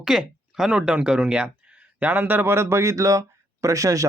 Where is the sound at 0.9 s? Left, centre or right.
Right.